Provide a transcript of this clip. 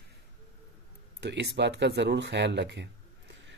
तो इस बात का ज़रूर ख्याल रखें।